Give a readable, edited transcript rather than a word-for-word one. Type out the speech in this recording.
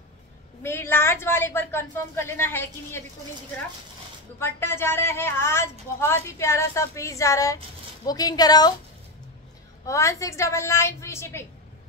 मेरे लार्ज वाले एक बार कंफर्म कर लेना है कि नहीं, अभी तो नहीं दिख रहा। दुपट्टा जा रहा है आज, बहुत ही प्यारा सा पीस जा रहा है, बुकिंग कराओ। 1699 free shipping.